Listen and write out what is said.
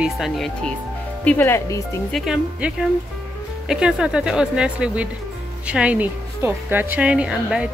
Based on your taste. People like these things. You can sort out your house nicely with shiny stuff. Got shiny and buy.